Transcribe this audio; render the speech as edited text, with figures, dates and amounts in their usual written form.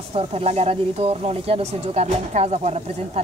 Per la gara di ritorno, le chiedo se giocarla in casa può rappresentare.